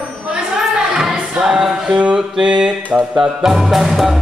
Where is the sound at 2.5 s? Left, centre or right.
Right.